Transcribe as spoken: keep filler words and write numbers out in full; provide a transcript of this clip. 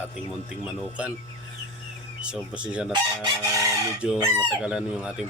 Ating munting manukan. So pasensya na uh, medyo natagalan yung ating.